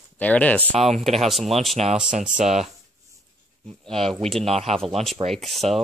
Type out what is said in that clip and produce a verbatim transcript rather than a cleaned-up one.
There it is. I'm gonna have some lunch now since uh, uh, we did not have a lunch break, so.